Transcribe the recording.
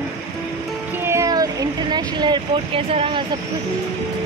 KL international airport कैसा रहा सब कुछ?